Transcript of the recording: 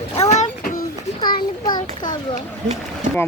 আমার পানি খাবো।